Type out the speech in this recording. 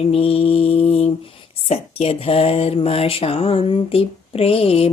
सत्यधर्मशान्तिप्रेम।